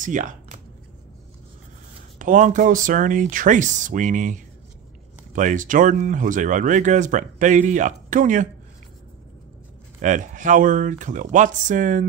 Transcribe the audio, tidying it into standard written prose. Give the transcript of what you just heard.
See ya. Polanco, Cerny, Trey Sweeney, Blaze Jordan, Jose Rodriguez, Brett Baty, Acuna, Ed Howard, Khalil Watson,